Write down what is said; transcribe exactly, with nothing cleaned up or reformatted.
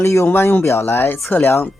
利用万用表来测量。